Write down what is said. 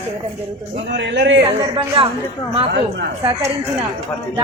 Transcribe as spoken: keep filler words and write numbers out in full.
చేయడం జరుగుతుంది. ఈ సందర్భంగా మాకు సహకరించిన.